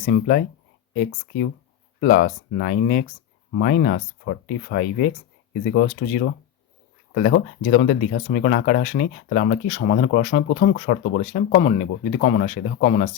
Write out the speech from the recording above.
Imply x cube plus 9x minus 45x is equals to 0। তাহলে দেখো, যেহেতু আমাদের দ্বিঘাত সমীকরণ আকারে আসেনি, তাহলে আমরা কি সমাধান করার সময় প্রথম শর্ত বলেছিলাম কমন নেব, যদি কমন আসে। দেখো, কমন আসছে।